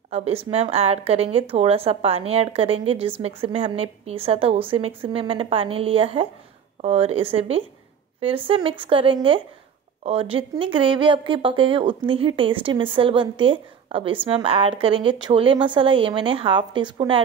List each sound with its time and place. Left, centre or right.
0.1 s speech: right